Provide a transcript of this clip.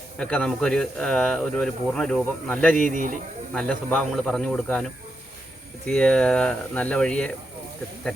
ഒക്കെ നമുക്കൊരു ഒരു ഒരു പൂർണ്ണ രൂപം നല്ല രീതിയിൽ നല്ല സ്വഭാവങ്ങൾ പറഞ്ഞു കൊടുക്കാനും നല്ല വഴിയെ.